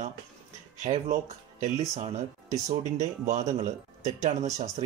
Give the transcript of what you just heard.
ഹേവ്ലോക്ക് എല്ലിസാണ് ടിസോഡിന്റെ വാദങ്ങൾ തെറ്റാണെന്ന് ശാസ്ത്രീയ.